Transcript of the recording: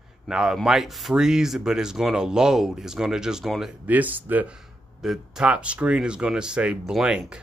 Now it might freeze, but it's going to load. It's going to just going to, this, the top screen is going to say blank.